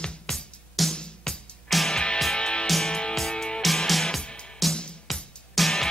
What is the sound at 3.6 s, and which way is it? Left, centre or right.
Music, centre.